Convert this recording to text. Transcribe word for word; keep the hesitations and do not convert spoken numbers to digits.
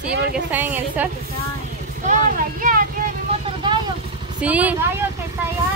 Sí, porque está en el sol. Todo rayado, tiene mi moto el gallo. Sí. El gallo que está allá.